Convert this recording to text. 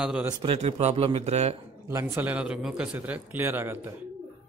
ಏನಾದರೂ respiratory problem ಇದ್ದರೆ, ಲಂಗ್ಸಲ್ಲಿ ಏನಾದರೂ ಮ್ಯೂಕಸ್ ಇದ್ದರೆ ಕ್ಲಿಯರ್ ಆಗುತ್ತೆ.